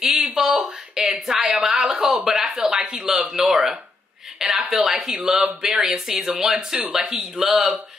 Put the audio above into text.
Evil and diabolical, but I felt like he loved Nora. And I feel like he loved Barry in season 1 too. Like he loved